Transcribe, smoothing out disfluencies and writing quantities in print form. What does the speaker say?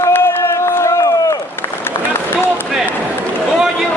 Наступне. Годі.